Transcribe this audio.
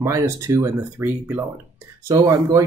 minus 2 and the 3 below it. So I'm going